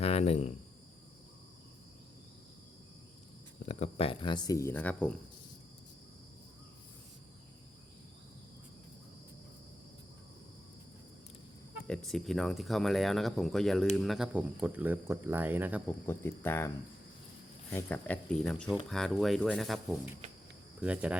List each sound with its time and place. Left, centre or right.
0.0 s cricket: left
3.7 s speech: left; by 5.2 s centre
11.9 s speech: centre
15.9 s speech: centre